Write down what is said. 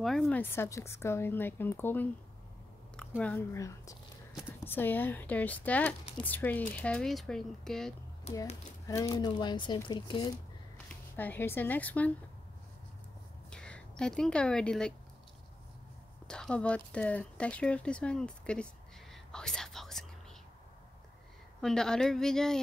Why are my subjects going like I'm going round and round? So yeah, there's that. It's pretty heavy, it's pretty good. Yeah, I don't even know why I'm saying pretty good. But here's the next one. I think I already like talk about the texture of this one. It's good. Oh, is that focusing on me? On the other video,